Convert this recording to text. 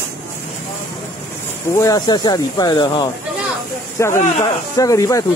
不过要下下礼拜了哈，下个礼拜土。